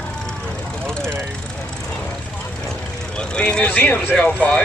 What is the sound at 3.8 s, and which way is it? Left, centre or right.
Speech, left.